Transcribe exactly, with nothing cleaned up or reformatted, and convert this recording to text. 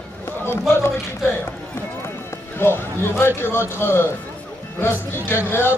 Ça rentre pas dans mes critères. Bon, il est vrai que votre euh, plastique agréable.